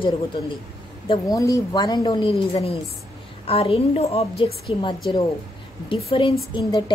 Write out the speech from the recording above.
జరుగుతుంది? The only one and only reason is ఆ రెండు ఆబ్జెక్ట్స్కి మధ్యలో difference in the